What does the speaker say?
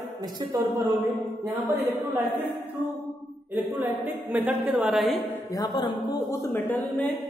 निश्चित तौर पर होंगे। यहाँ पर electrolysis through electrolytic method के द्वारा ही यहाँ पर हमको उस मेटल में।